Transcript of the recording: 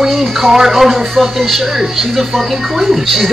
Queen card on her fucking shirt. She's a fucking queen. She's